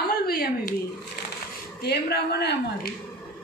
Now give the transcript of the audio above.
మామూలు బియ్యం ఇవి, ఏం రమ్మనే ఏమో అది.